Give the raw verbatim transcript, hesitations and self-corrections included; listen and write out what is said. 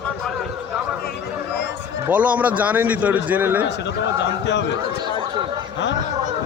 বলো, আমরা জানিনি তো, একটু জেনে নে। সেটা তো আমার জানতে হবে। হ্যাঁ।